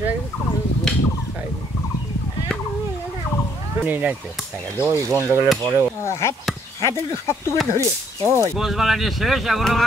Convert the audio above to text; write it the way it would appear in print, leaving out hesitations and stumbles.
নেই নাই তো ওই গন্ডগোলের পরে। হাত একটু শক্ত করে ধরিয়ে ওই গোস বানানি শেষ এখন।